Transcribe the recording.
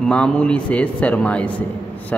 मामूली से सरमाए से।